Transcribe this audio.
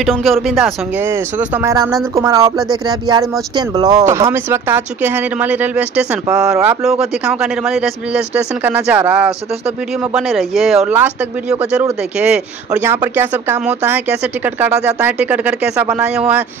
होंगे और बिंदास होंगे। सो दोस्तों, मैं रामनंदन कुमार, आप लोग देख रहे हैं बिहारी मौज 10 ब्लॉग। तो हम इस वक्त आ चुके हैं निर्मली रेलवे स्टेशन पर और आप लोगों को दिखाऊंगा निर्मली रेलवे स्टेशन का नज़ारा। सो दोस्तों, वीडियो में बने रहिए और लास्ट तक वीडियो को जरूर देखें। और यहाँ पर क्या सब काम होता है, कैसे टिकट काटा जाता है, टिकट घर कैसा बनाया हुआ है,